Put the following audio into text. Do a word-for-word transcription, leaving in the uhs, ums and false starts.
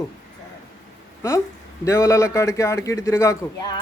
ఆ? దేవాలయాల కాడికి ఆడికి ఈడికి తిరగాకు.